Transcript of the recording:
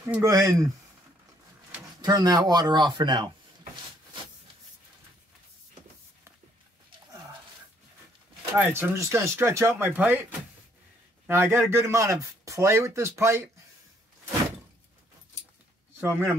I'm gonna go ahead and turn that water off for now. All right, so I'm just gonna stretch out my pipe. Now I got a good amount of play with this pipe, so I'm gonna